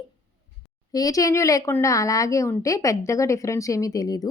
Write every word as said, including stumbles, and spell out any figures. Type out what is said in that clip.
ఏ change లేకుండా అలాగే ఉంటే పెద్దగా డిఫరెన్స్ ఏమీ తెలీదు.